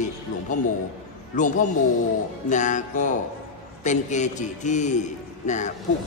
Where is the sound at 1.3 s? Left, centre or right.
Left.